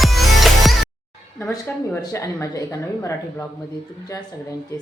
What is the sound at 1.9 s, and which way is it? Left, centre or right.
A woman's voice, centre.